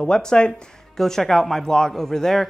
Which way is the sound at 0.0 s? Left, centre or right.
Centre.